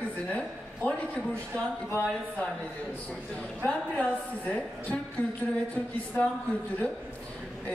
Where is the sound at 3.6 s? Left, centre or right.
Centre.